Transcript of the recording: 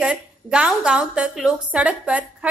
गांव-गांव तक लोग सड़क पर।